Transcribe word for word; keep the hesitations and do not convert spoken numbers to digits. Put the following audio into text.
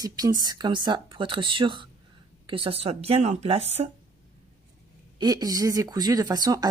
Petits pins comme ça pour être sûr que ça soit bien en place. Et je les ai cousus de façon à